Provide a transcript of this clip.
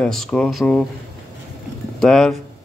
دستگاه رو در.